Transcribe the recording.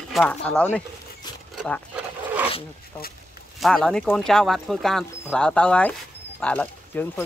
បាទឥឡូវនេះបាទបាទឥឡូវនេះកូនចៅបាទធ្វើការប្រើទៅហើយបាទឥឡូវយើងធ្វើ។